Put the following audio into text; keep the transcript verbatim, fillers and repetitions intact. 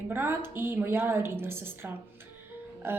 Брат і моя рідна сестра.